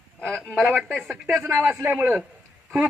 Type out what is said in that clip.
मला वाटतंय सकटेच नाव असल्यामुळं खूप.